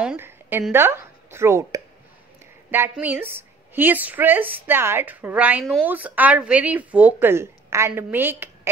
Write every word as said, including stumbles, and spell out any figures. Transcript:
In the throat. That means he stressed that rhinos are very vocal and make.